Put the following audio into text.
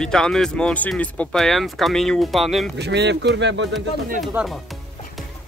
Witamy z Mączym i z Popejem w kamieniu łupanym. Byś mnie nie wkurwiał, bo ten nie jest za darmo.